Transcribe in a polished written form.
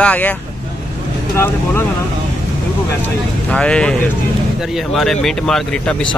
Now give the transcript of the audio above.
आ गया। आपने बोला था ना, बिल्कुल वैसा ही। इधर ये हमारे मिंट मार्गरीटा भी।